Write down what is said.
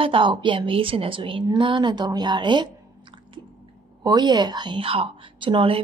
တာကိုပြန်မေးချင်တယ်ဆိုရင် 呢 နဲ့သုံးလို့ရတယ်။我也很好，ကျွန်တော်လည်း။